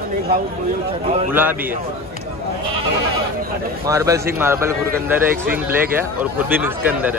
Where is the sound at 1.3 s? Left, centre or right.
Centre.